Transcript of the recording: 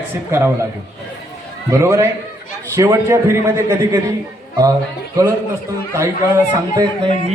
Accept करावं लागेल, बरोबर आहे. शेवटच्या फेरीमध्ये कधी कधी कळत नसतं, काही काळ सांगता येत नाही. मी.